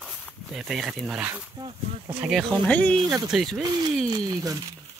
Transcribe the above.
তো এটাই কাটি নোৱাৰা। চাগে এখন সেই তাতে থৈ দিছোঁ এইখন।